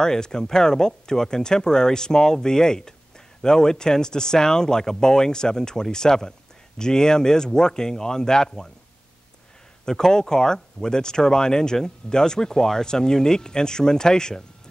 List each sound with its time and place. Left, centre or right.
0.0 s speech: centre
9.8 s speech: centre